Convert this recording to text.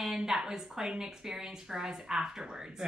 And that was quite an experience for us afterwards.